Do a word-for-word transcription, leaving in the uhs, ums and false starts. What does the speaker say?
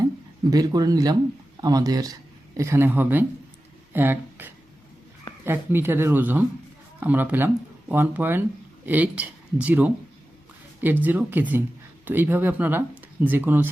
বের করে নিলাম। আমাদের এখানে হবে এক এক মিটারের ওজন আমরা পেলাম one point eight zero eight zero KG. তো এইভাবে আপনারা যে কোনো।